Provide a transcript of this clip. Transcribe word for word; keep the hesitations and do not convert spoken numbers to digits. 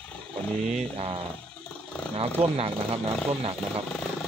ตอนนี้ น้ำท่วมหนักนะครับน้ำท่วมหนักนะครับ